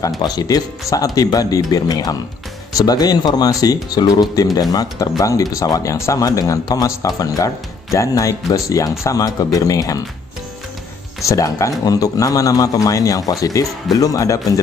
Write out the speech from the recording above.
Positif saat tiba di Birmingham. Sebagai informasi, seluruh tim Denmark terbang di pesawat yang sama dengan Thomas Stauffenberg dan naik bus yang sama ke Birmingham. Sedangkan untuk nama-nama pemain yang positif belum ada penjelasan.